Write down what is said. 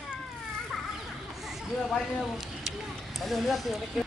নিয়ে যাবো, বাইরে নিয়ে যাবো। তাহলে হলে যাচ্ছে।